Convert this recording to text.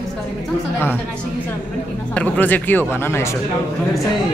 गरेको छौँ, so that international युजरहरूले पनि किन्न। अर्को प्रोजेक्ट के हो भन न यसो। मेरो चाहिँ।